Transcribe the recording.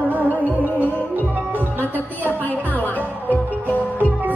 ย มันจะเตี้ยไปเปล่าอ่ะ